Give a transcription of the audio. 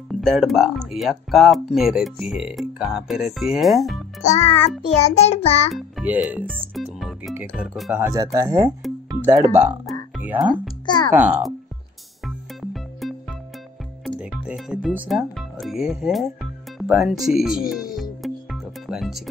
दड़बा या काप में रहती है। कहाँ पे रहती है? काप या दड़बा। यस, तो मुर्गी के घर को कहा जाता है दड़बा या काप। देखते हैं दूसरा, और ये है पंछी। तो पंछी।